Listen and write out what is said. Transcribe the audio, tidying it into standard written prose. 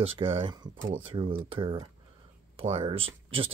This guy and pull it through with a pair of pliers just